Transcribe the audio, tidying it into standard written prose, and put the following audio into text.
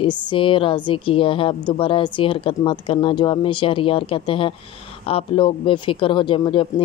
इससे राज़ी किया है, अब दोबारा ऐसी हरकत मत करना। जवाब में शहरियार कहते हैं, आप लोग बेफ़िक्र हो जाए, मुझे अपनी।